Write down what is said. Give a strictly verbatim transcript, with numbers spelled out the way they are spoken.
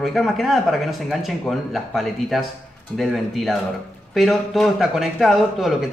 Reubicar más que nada para que no se enganchen con las paletitas del ventilador. Pero todo está conectado, todo lo que